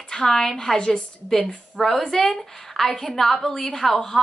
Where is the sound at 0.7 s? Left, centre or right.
Left.